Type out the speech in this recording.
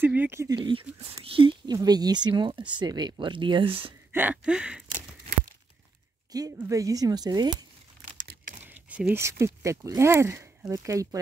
Se ve aquí de lejos. Bellísimo se ve, por Dios. Qué bellísimo se ve. Se ve espectacular. A ver qué hay por